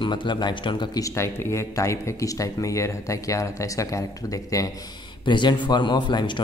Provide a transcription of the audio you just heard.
मतलब लाइमस्टोन का किस टाइप ये टाइप है, किस टाइप में ये रहता है, क्या रहता है, इसका कैरेक्टर देखते हैं। Present form of limestone.